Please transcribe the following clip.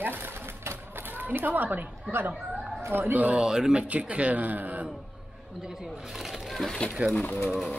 Ya. Ini kamu apa nih? Buka dong. Oh, ini. Tuh, ini McChicken. McChicken tuh.